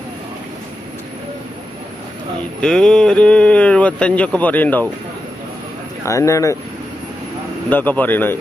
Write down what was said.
ഇത് ഒരു 75 പറയുണ്ടാവും. അതന്നെയാണ് ഇതൊക്കെ പറയണത്.